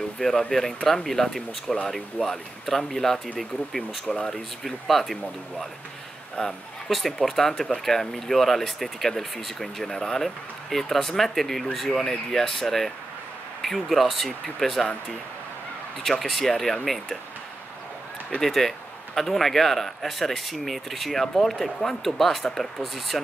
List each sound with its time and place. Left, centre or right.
0.2 s speech: centre
6.4 s speech: left
6.9 s speech: centre
16.0 s speech: centre
18.4 s speech: centre